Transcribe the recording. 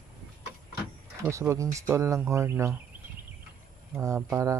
So sa pag-install ng horn, no, para